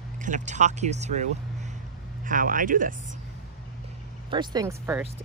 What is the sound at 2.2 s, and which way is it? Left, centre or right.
Speech, right.